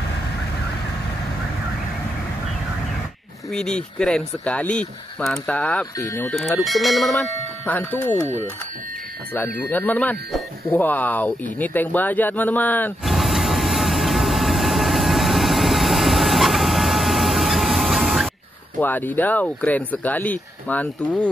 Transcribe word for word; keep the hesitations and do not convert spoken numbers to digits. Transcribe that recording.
Widih, keren sekali. Mantap. Ini untuk mengaduk semen teman-teman. Mantul. Nah, selanjutnya teman-teman. Wow, ini tank baja teman-teman. Wadidaw, keren sekali. Mantul.